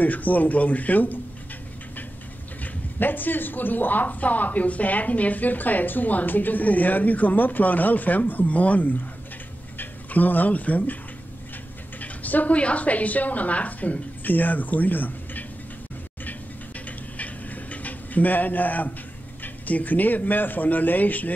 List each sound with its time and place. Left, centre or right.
0.0 s speech: left
2.6 s speech: left
12.0 s a woman's voice: left
16.8 s tick-tock: left
19.4 s speech: left